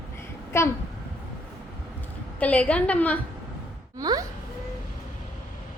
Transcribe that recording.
Come లేగండమ్మా. అమ్మా.